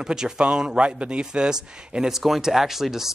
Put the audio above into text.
Put your phone right beneath this, and it's going to actually display.